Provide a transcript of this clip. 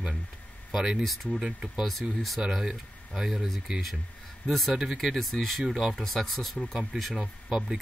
For any student to pursue his or her higher education. This certificate is issued after successful completion of public